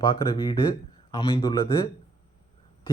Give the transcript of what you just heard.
பார்க்குற வீடு அமைந்துள்ளது.